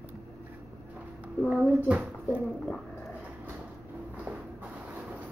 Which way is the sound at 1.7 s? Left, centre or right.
Centre.